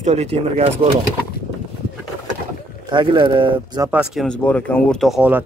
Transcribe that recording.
Tali temir gaz balon. Taglari zapaskamiz bor ekan, o'rta holat.